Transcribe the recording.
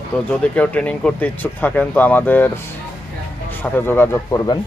তো যদি কেউ ট্রেনিং করতে ইচ্ছুক থাকেন তো আমাদের সাথে যোগাযোগ করবেন।